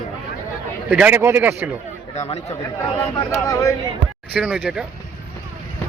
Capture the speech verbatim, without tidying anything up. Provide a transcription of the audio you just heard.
এই গাড়িটা কোথা থেকে আসছিল? এটা মানিকচকের দিক থেকে। অ্যাক্সিডেন্ট হয়েছে এটা।